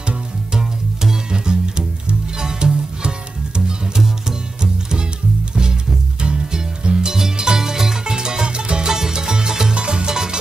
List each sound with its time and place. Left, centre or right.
0.6 s music: right
6.2 s music: right; by 8.0 s centre
8.0 s music: right
8.9 s music: centre
9.8 s music: right